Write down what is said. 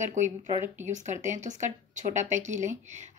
अगर कोई भी प्रोडक्ट यूज़ करते हैं तो उसका छोटा पैक ही लें।